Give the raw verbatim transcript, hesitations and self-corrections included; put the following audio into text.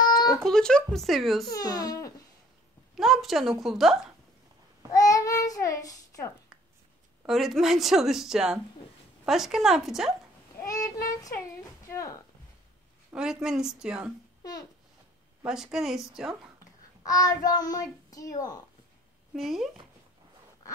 Okulu çok mu seviyorsun? Hmm. Ne yapacaksın okulda? Öğretmen çalışacağım. Öğretmen çalışacaksın. Başka ne yapacaksın? Öğretmen çalışacağım. Öğretmen istiyorsun. Hı. Başka ne istiyorsun? Arama diyor. Neyi?